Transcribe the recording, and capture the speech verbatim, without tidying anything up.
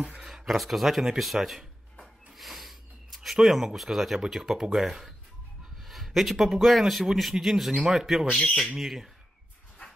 Рассказать и написать. Что я могу сказать об этих попугаях? Эти попугаи на сегодняшний день занимают первое место в мире.